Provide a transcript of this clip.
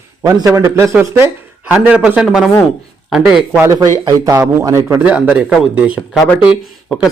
170+ వస్తే 100% మనము అంటే క్వాలిఫై అవుతాము అనేటువంటిది అందరి యొక్క ఉద్దేశం. కాబట్టి ఒక